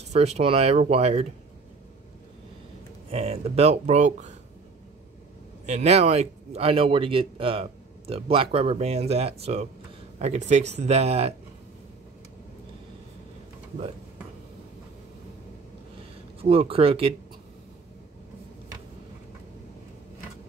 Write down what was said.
First one I ever wired. And the belt broke. And now I know where to get the black rubber bands at, so I could fix that. But it's a little crooked.